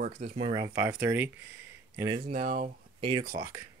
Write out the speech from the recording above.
Work this morning around 5:30, and it is now 8 o'clock.